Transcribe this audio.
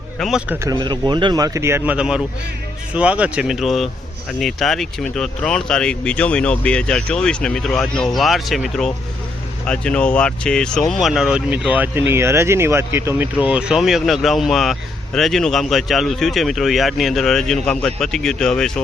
નમસ્કાર ખેડૂત મિત્રો, ગોંડલ માર્કેટ યાર્ડમાં તમારું સ્વાગત છે. મિત્રો, આજની તારીખ છે મિત્રો 3 તારીખ, બીજો મહિનો 2024ને મિત્રો આજનો વાર છે. મિત્રો, આજનો વાર છે સોમવારના રોજ. મિત્રો, આજની હરાજીની વાત કરીએ તો મિત્રો, સોમયજ્ઞ ગ્રાઉન્ડમાં હરાજીનું કામકાજ ચાલુ થયું છે. મિત્રો, યાર્ડની અંદર હરાજીનું કામકાજ પતી ગયું, તો હવે.